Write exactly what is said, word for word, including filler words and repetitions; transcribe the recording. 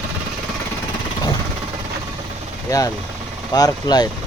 Yan, park light.